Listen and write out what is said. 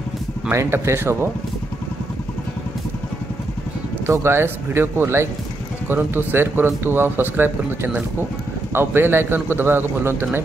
ମାଇଣ୍ଡଟା fresh ହେବ। ତ ଗାଏସ୍, ଭିଡ଼ିଓକୁ ଲାଇକ୍ କରନ୍ତୁ, ସେୟାର କରନ୍ତୁ ଆଉ ସବସ୍କ୍ରାଇବ୍ କରନ୍ତୁ ଚ୍ୟାନେଲକୁ, ଆଉ ବେଲ୍ ଆଇକନ୍କୁ ଦବାଇବାକୁ ଭୁଲନ୍ତୁ ନାହିଁ।